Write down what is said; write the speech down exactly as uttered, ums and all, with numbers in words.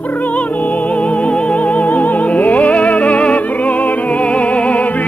Pro nobis. Ora pro nobis.